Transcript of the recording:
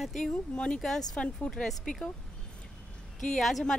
चाहती हूँ मोनिका's fun food recipe को कि आज हमारे।